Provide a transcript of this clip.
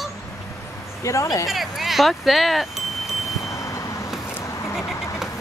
Get on it. Fuck that.